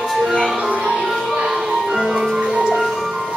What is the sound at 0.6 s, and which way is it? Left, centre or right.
Music, right.